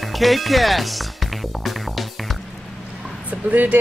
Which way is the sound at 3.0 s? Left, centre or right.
Right.